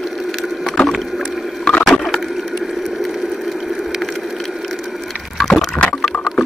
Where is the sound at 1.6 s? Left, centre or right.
Centre.